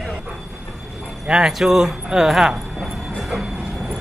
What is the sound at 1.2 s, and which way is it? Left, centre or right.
Speech, centre.